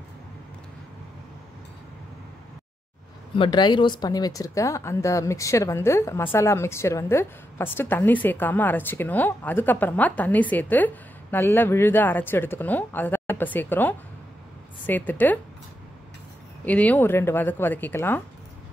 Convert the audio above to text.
நம்ம dry roast பண்ணி வச்சுருக்க அந்த மிக்சர் வந்து மசாலா மிக்சர் வந்து ஃபஸ்ட்டு தண்ணி சேர்க்காம அரைச்சிக்கணும். அதுக்கப்புறமா தண்ணி சேர்த்து நல்லா விழுதாக அரைச்சி எடுத்துக்கணும். அதை தான் இப்போ சேர்க்குறோம். சேர்த்துட்டு இதையும் ஒரு 2 வதக்கு வதக்கிக்கலாம்.